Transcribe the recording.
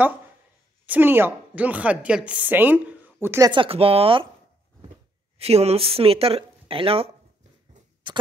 8 د المخاد ديال 90 وثلاثة كبار فيهم نص متر على.